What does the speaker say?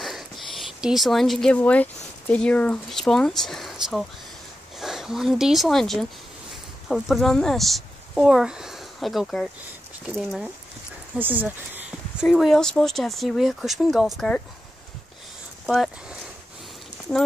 Diesel engine giveaway video response. So, one diesel engine, I would put it on this or a go-kart. Just give me a minute. This is a three-wheel, supposed to have three-wheel Cushman golf cart, but no.